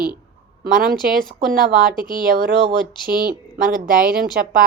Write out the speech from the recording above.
మనం చేసుకున్న వాటికి ఎవరో వచ్చి మనకు ధైర్యం చెప్పాలి.